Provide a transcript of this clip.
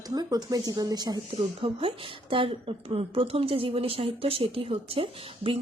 প্রথমে জীবনী সাহিত্যের উদ্ভব হয়। তার প্রথম যে জীবনী সাহিত্য সেটি হচ্ছে।